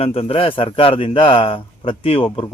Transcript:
ಅಂತಂದರೆ ಸರ್ಕಾರದಿಂದ ಪ್ರತಿಯೊಬ್ಬರಿಗೂ.